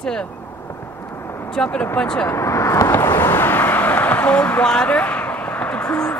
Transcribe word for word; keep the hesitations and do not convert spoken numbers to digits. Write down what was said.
To jump in a bunch of cold water to prove.